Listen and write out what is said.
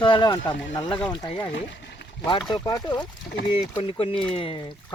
అంటాము, నల్లగా ఉంటాయి అవి. వాటితో పాటు ఇవి కొన్ని కొన్ని.